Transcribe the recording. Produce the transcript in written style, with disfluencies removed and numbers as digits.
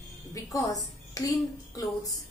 Because clean clothes.